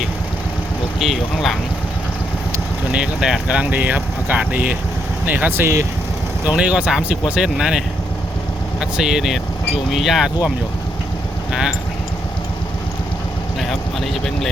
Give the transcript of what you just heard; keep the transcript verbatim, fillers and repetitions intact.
โบกี้อยู่ข้างหลัง ช่วงนี้ก็แดดกำลังดีครับ อากาศดี นี่คัสซี ตรงนี้ก็ สามสิบกว่าเส้นนะนี่ คัสซีนี่อยู่มีหญ้าท่วมอยู่ นะฮะ นะครับอันนี้จะเป็น